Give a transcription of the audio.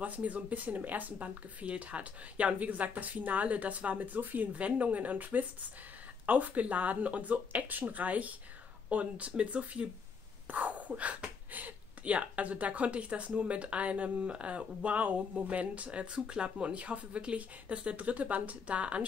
Was mir so ein bisschen im ersten Band gefehlt hat. Ja, und wie gesagt, das Finale, das war mit so vielen Wendungen und Twists aufgeladen und so actionreich und mit so viel... Ja, also da konnte ich das nur mit einem Wow-Moment zuklappen und ich hoffe wirklich, dass der dritte Band da